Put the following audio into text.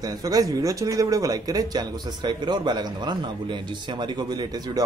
हैं। So guys, video अच्छी लगी तो वीडियो को लाइक करें, चैनल को सब्सक्राइब करें और बेल आइकन दबाना ना भूलें, जिससे हमारी कोई भी लेटेस्ट वीडियो।